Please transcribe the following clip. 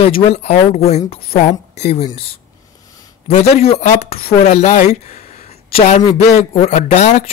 Casual outgoing to form events. Whether you opt for a light, charming bag or a dark